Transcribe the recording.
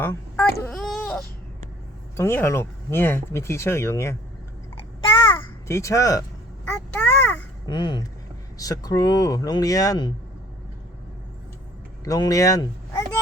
ตรงนี้เหรอลูกเนี่ยมี teacher อยู่ตรงเนี้ย Teacher School โรงเรียน โรงเรียน